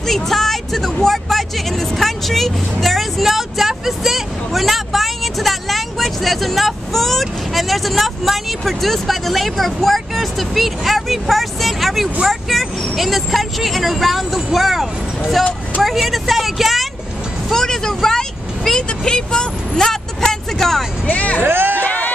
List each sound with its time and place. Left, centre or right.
0.0 s vehicle: centre
1.0 s speech: centre
15.8 s vehicle: centre
17.5 s vehicle: centre
21.1 s music: left
21.4 s music: right
21.8 s music: left